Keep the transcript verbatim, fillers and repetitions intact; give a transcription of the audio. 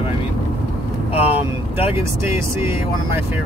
What I mean? Um, Doug and Stacy, one of my favorite.